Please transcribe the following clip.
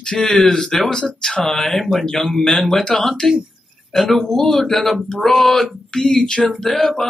'Tis there was a time when young men went a-hunting, and a wood and a broad beach, and thereby.